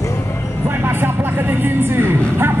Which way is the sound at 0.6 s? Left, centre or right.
Right.